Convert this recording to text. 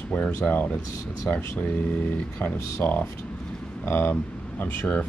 Wears out. It's actually kind of soft. I'm sure if